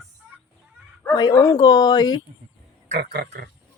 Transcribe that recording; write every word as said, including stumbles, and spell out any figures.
May unggoy. Kr, kr, kr.